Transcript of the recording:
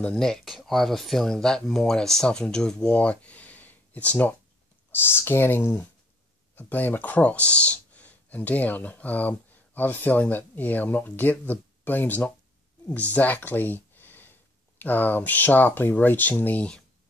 The neck. I have a feeling that might have something to do with why it's not scanning a beam across and down. I have a feeling that, yeah, the beam's not exactly sharply reaching the